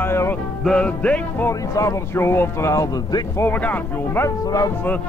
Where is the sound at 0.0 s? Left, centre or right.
Left.